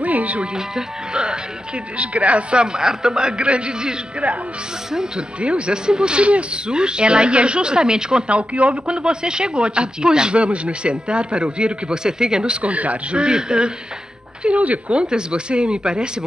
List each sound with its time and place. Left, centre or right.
0.0 s music: right
0.6 s speech: centre
2.0 s speech: right
2.6 s speech: centre
5.4 s speech: right
8.3 s speech: right
8.9 s speech: centre
12.4 s speech: right; by 13.7 s centre
14.4 s speech: right